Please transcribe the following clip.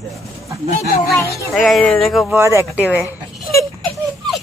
Guys देखो बहुत active है।